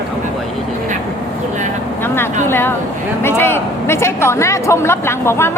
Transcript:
เอาบ่อยเฉย น้ำหนักขึ้นแล้ว ไม่ใช่ ไม่ใช่ต่อหน้าชมลับหลังบอกว่า